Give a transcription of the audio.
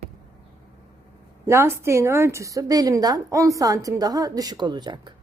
Lastiğin ölçüsü belimden 10 santim daha düşük olacak.